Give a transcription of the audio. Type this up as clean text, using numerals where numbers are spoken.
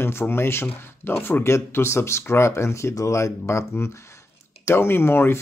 Information. Don't forget to subscribe and hit the like button. Tell me more if